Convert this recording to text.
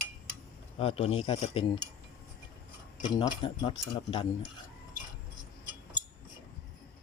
ก็ตัวนี้ก็จะเป็นน็อตนะน็อตสำหรับดันนะ